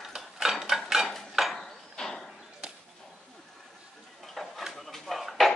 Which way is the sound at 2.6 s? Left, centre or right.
Centre.